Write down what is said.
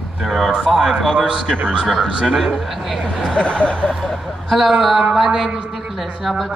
There are 5 other skippers represented. Hello, my name is Nicholas, and I'm a